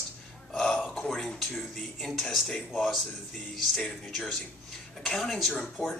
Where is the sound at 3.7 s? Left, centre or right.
Centre.